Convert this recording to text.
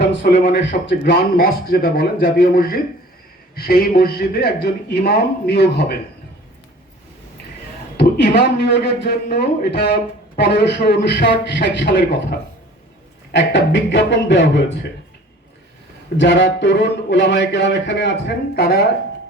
সোলেমানের সবচেয়ে গ্র্যান্ড মস্ক যেটা বলেন, জাতীয় মসজিদ, সেই মসজিদে একজন ইমাম নিয়োগ হবেন। তো ইমাম নিয়োগের জন্য এটা 1559-60 সালের কথা, একটা বিজ্ঞাপন দেওয়া হয়েছে। যারা তরুণ ওলামায়ে কেরাম এখানে আছেন তারা